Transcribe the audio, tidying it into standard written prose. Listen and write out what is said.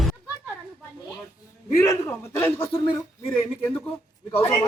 కొడతారా నువ్వు బండి? మీరు ఎందుకు మధ్యలో ఎందుకు వస్తారు మీరు? మీకు ఎందుకు? మీకు అవసరం?